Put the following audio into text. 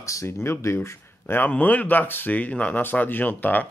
Darkseid, meu Deus. É a mãe do Darkseid na sala de jantar.